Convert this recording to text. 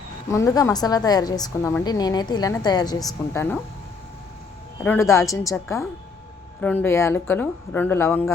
ముందుగా మసాలా తయారు చేసుకుందామండి. నేనైతే ఇలానే తయారు చేసుకుంటాను. 2 దాల్చిన చెక్క, 2 యాలకులు, 2 లవంగాలు.